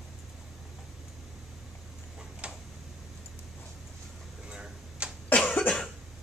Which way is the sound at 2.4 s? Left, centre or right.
Centre.